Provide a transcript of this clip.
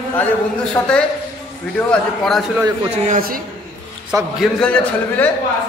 আজ বন্ধুর সাথে ভিডিও, আজ পড়া ছিল, যে কোচিংয়ে আছি, সব গেম খেলছে ছেলেপিলে।